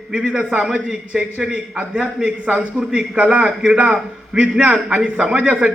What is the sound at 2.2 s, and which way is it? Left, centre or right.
Speech, right.